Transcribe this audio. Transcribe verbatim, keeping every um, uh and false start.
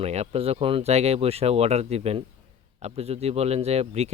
আপনি যখন জায়গায় বসে অর্ডার দিবেন, আপনি যদি বলেন যে ব্রিকেট।